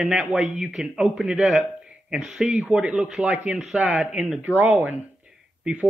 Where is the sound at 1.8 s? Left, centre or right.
Centre.